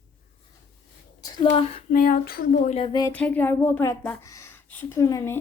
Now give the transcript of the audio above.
Veya turbo ile ve tekrar bu aparatla süpürmemi.